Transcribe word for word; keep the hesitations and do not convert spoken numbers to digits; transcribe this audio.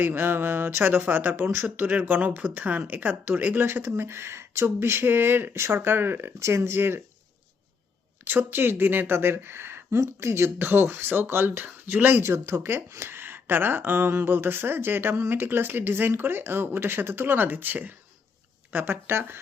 ছয় দফা, তারপর উনসত্তরের গণ অভ্যুত্থান, একাত্তর, এগুলোর সাথে চব্বিশের সরকার চেঞ্জের ছত্রিশ দিনের তাদের মুক্তিযুদ্ধ, সো কল্ড জুলাই যুদ্ধকে তারা বলতেছে যে এটা আমরা মেটিকুলাসলি ডিজাইন করে ওটার সাথে তুলনা দিচ্ছে ব্যাপারটা।